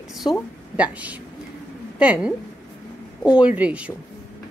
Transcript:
So dash. Then old ratio.